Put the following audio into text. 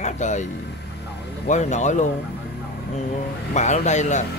trời quá nổi luôn. Ừ, mà ở đây là.